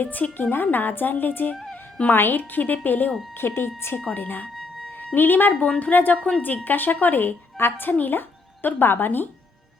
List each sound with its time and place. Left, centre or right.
0.0 s speech: left
1.7 s music: left
2.1 s speech: left
2.4 s speech: left
3.3 s speech: left
4.1 s speech: left
4.5 s music: centre
4.9 s speech: left
5.5 s speech: left
5.8 s speech: left
6.1 s speech: left
6.7 s speech: left
7.9 s speech: left
8.6 s speech: left